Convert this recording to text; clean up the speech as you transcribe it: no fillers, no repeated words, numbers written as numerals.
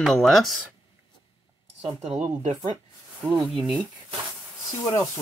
Nonetheless, something a little different, a little unique. Let's see what else